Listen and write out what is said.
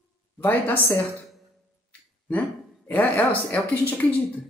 vai dar certo, né? É o que a gente acredita.